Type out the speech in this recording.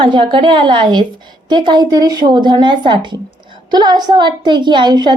माझ्याकडे आला आहेस ते काहीतरी शोधण्यासाठी. तुला असं वाटतंय की आयुष्यात.